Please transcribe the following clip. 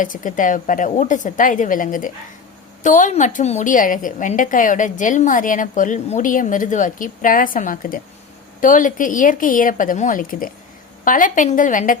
வளர்ச்சிக்கு தேவைப்படுற ஊட்டச்சத்தா இது விளங்குது. தோல் மற்றும் முடி அழகு. வெண்டைக்காயோட ஜெல் மாதிரியான பொருள் முடியை மிருதுவாக்கி பிரகாசமாக்குது. தோலுக்கு இயற்கை ஈரப்பதமும் அளிக்குது. பல பெண்கள் வெண்டைக்காய்